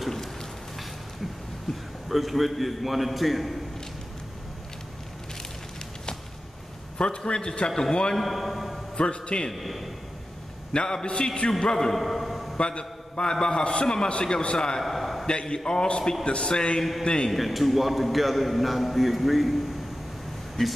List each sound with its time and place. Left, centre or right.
0.0 s rain: centre
1.7 s a sound: centre
2.0 s a man's voice: centre
7.0 s a man's voice: left
8.2 s a man's voice: centre
8.9 s a man's voice: left
9.5 s a man's voice: centre
10.7 s a man's voice: left
12.0 s a sound: centre
12.5 s a man's voice: left
14.8 s a sound: centre
15.2 s a man's voice: left
17.3 s a man's voice: centre
20.6 s a man's voice: centre